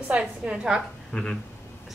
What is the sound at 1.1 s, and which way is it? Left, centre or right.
Speech, centre.